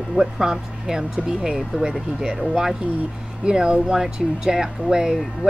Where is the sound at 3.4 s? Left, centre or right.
Right.